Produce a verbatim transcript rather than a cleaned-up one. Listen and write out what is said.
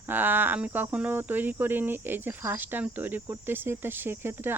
আমি কখনো তৈরি করিনি, এই যে ফার্স্ট টাইম তৈরি করতেছি। তা সেক্ষেত্রে।